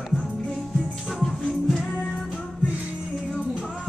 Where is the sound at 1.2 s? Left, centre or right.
Centre.